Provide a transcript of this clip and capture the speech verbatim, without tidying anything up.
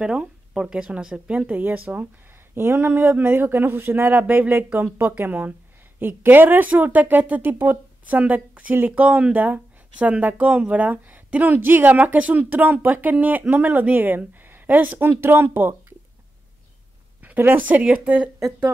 Pero, porque es una serpiente y eso. Y un amigo me dijo que no fusionara Beyblade con Pokémon. Y que resulta que este tipo Sanda Siliconda, Sandacobra, tiene un Giga más que es un trompo. Es que ni, no me lo nieguen. Es un trompo. Pero en serio, este, esto.